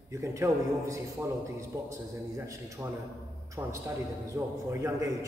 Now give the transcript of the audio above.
You can tell he obviously followed these boxers and he's actually trying to study them as well for a young age.